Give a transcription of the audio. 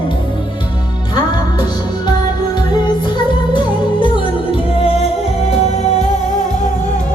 당신만을 사랑했는데.